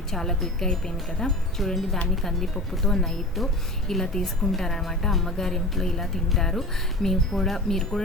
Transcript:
చాలా క్విక్గా అయిపోయింది కదా. చూడండి, దాన్ని కందిపప్పుతో నెయ్యితో ఇలా తీసుకుంటారనమాట. అమ్మగారి ఇంట్లో ఇలా తింటారు. మీరు కూడా.